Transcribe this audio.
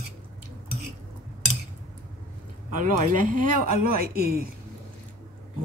อร่อยแล้วอร่อยอีก